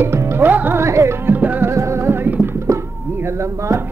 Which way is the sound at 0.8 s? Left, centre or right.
Right.